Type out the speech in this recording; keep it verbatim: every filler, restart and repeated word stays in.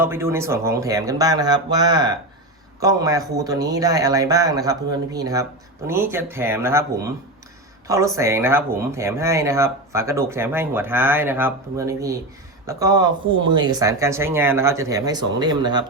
เราไปดูในส่วนของแถมกันบ้างนะครับ ว่ากล้องมาคูตัวนี้ได้อะไรบ้างนะครับ เพื่อนๆพี่ๆนะครับ ตัวนี้จะแถมนะครับผม ท่อลดแสงนะครับ ผมแถมให้นะครับ ฝากระดกแถมให้หัวท้ายนะครับ เพื่อนๆพี่ๆแล้วก็คู่มือเอกสารการใช้งานนะครับ จะแถมให้สองเล่มนะครับ